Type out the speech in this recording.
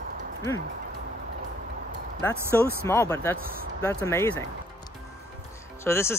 That's so small, but that's amazing. So this is